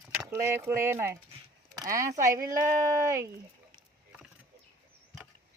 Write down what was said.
คุเลคุเลหน่อย ใส่ไปเลย